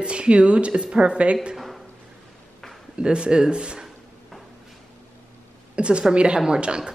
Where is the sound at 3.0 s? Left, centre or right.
Right.